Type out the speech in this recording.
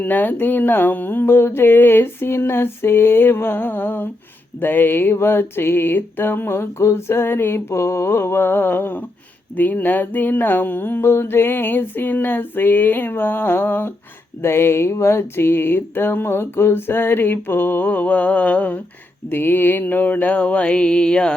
దినదినంబు చేసిన సేవ దైవ చిత్తముకు సరిపోవా. దినదినంబు చేసిన సేవ దైవ చిత్తముకు సరిపోవా. దీనుడవయ్యా.